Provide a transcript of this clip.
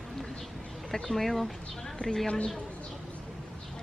Так мило, приємно.